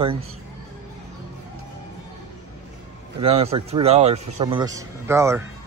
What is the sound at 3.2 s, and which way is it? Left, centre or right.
Speech, centre.